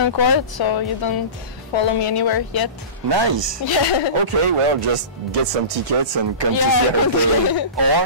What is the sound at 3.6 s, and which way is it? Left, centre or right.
Speech, left.